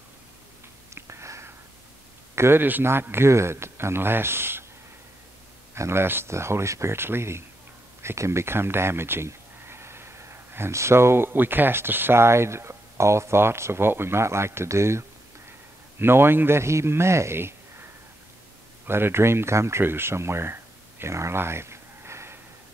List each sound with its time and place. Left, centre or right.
0.9 s whispering: right
2.3 s speech: right
5.8 s speech: right
18.9 s speech: right